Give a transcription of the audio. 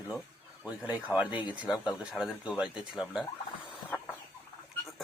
ওইখানেই খাবার দিয়ে গেছিলাম। কালকে সারাদিন কেউ বাড়িতে ছিলাম না।